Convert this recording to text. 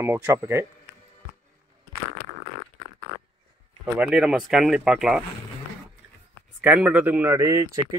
நம்ம ஒர்க் ஷாப்புக்கு. இப்போ வண்டியை நம்ம ஸ்கேன் பண்ணி பார்க்கலாம். ஸ்கேன் பண்ணுறதுக்கு முன்னாடி செக்கு.